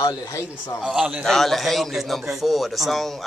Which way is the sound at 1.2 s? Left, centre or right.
Centre.